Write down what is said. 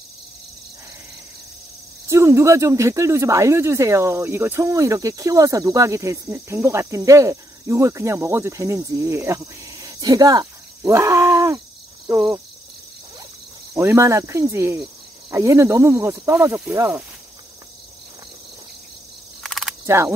지금 누가 좀 댓글로 좀 알려주세요. 이거 청호 이렇게 키워서 노각이 된 것 같은데 이걸 그냥 먹어도 되는지. 제가 와 또 얼마나 큰지. 아, 얘는 너무 무거워서 떨어졌고요. 자.